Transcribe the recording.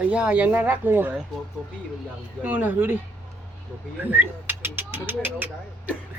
ย่ายังน่ารักเลยอะ ตัวพี่มันยัง นู่นนะดูดิ ตัวพี่อะไร เราได้